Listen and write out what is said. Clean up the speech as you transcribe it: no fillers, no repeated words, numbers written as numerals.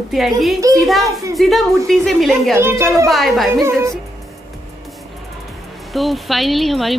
मूर्ति आएगी, सीधा सीधा मूर्ति से मिलेंगे अभी। चलो बाय बाय, मिलते हैं। तो फाइनली हमारी।